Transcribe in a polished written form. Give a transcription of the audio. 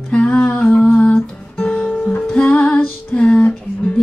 た後私だけ。